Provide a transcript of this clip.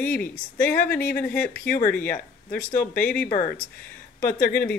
Babies. They haven't even hit puberty yet. They're still baby birds, but they're going to be